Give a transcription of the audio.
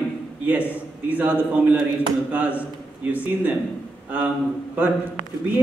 Yes, these are the Formula Regional cars. You've seen them. But to be